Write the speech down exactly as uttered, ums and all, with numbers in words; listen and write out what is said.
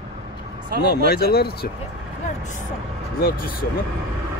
Мына майдаларычы? Булар жүз сом. Булар жүз сом, э?